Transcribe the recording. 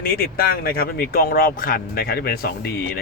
นี้ติดตั้งนะครับมีกล้องรอบคันนะครับที่เป็น 2D